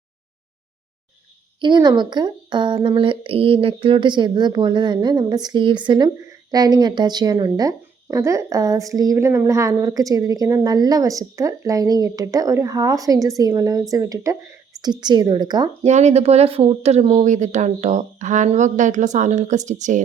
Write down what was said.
ഇനി നമുക്ക് നമ്മൾ ഈ നെക്കിലോട്ട് ചെയ്തതുപോലെ തന്നെ നമ്മുടെ സ്ലീവ്സിലും ലൈനിങ് അറ്റാച്ച് ചെയ്യാനുണ്ട്. അത് സ്ലീവിൽ നമ്മൾ ഹാൻഡ് വർക്ക് ചെയ്തിരിക്കുന്ന നല്ല വശത്ത് ലൈനിങ് ഇട്ടിട്ട് ഒരു half inch seam allowance വിട്ടിട്ട് സ്റ്റിച്ച് ചെയ്ത് കൊടുക്കുക. ഞാനിതുപോലെ ഫൂട്ട് റിമൂവ് ചെയ്തിട്ടാണ് കേട്ടോ ഹാൻഡ് വർക്ക്ഡ് ആയിട്ടുള്ള സാധനങ്ങളൊക്കെ സ്റ്റിച്ച് ചെയ്യുന്നത്.